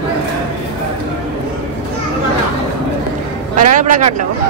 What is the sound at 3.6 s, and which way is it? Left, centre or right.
Speech, right.